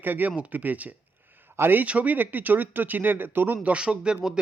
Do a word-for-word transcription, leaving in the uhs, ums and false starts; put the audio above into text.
গিয়ে মুক্তি পেয়েছে। আর এই ছবির একটি চরিত্র চীনের তরুণ দর্শকদের মধ্যে।